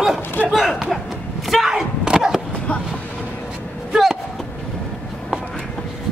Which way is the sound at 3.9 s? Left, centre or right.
Centre.